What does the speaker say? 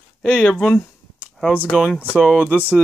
Hey everyone, how's it going? So this